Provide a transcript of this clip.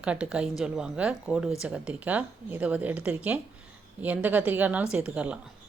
கட்டுக்காயின்னு சொல்லுவாங்க. கோடு வச்ச கத்திரிக்காய் இதை வந்து எடுத்திருக்கேன். எந்த கத்திரிக்காய்னாலும் சேர்த்துக்கலாம்.